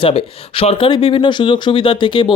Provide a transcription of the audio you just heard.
যাবে। সরকারি বিভিন্ন সুযোগ সুবিধা থেকে।